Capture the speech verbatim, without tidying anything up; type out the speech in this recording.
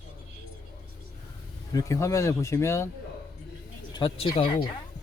이렇게 화면을 보시면 좌측하고.